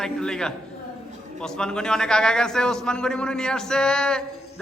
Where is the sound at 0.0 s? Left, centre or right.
Centre.